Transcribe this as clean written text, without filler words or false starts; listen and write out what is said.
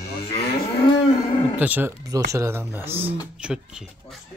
O'rtacha buzoqchalardan emas. Cho'tki.